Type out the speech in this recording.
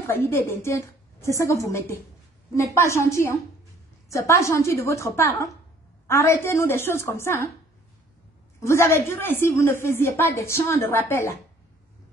Idée d'un titre, c'est ça que vous mettez. Vous n'êtes pas gentil, hein. C'est pas gentil de votre part, hein. Arrêtez-nous des choses comme ça, hein. Vous avez duré ici, vous ne faisiez pas des chants de rappel.